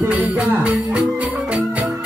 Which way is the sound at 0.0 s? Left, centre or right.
Right.